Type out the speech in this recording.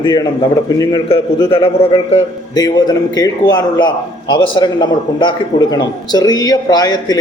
ചെയ്യണം? നമ്മുടെ കുഞ്ഞുങ്ങൾക്ക്, പുതുതലമുറകൾക്ക് ദൈവവചനം കേൾക്കുവാനുള്ള അവസരങ്ങൾ നമ്മൾക്ക് ഉണ്ടാക്കി കൊടുക്കണം. ചെറിയ പ്രായത്തിൽ.